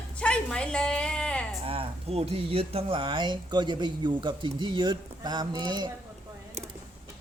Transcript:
ใช่ไหมแล ผู้ที่ยึดทั้งหลายก็จะไปอยู่กับสิ่งที่ยึดตามนี้ ปลดปล่อยให้หน่อย